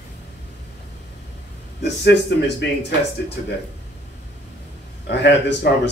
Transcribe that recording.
The system is being tested today. I had this conversation.